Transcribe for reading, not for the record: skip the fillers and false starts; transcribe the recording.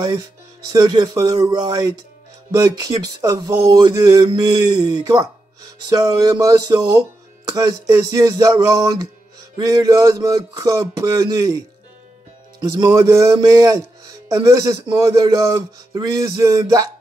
Life, searching for the right, but keeps avoiding me. Come on. Sorry, my soul, 'cause it seems that wrong. Realize my company is more than a man, and this is more than love. The reason that.